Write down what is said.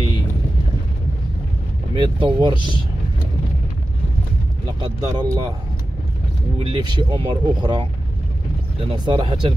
ما يتطورش لا قدر الله ويولي في شي أمور أخرى، لأنه صراحة.